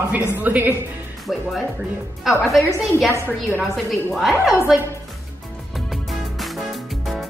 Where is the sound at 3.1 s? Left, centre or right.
Right.